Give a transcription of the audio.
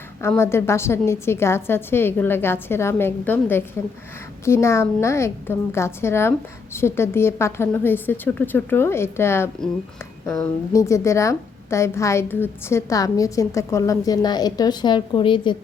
আমাদের বাসার নিচে গাছ আছে, এগুলো গাছের আম একদম দেখেন কিনা আম না, একদম গাছের আম, সেটা দিয়ে পাঠানো হয়েছে ছোট ছোট। এটা নিজেদের আম, তাই ভাই ধুচ্ছে। তা আমিও চিন্তা করলাম যে না, এটাও শেয়ার করি যে।